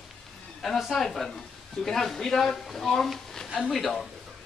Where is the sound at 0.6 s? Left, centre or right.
Centre.